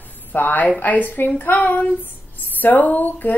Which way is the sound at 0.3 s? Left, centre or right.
Left.